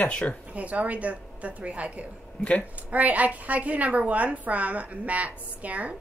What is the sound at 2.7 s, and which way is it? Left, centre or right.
A woman's voice, right.